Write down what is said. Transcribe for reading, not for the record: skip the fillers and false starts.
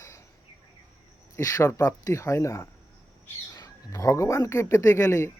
ঈশ্বর প্রাপ্তি হয় না। ভগবানকে পেতে গেলে।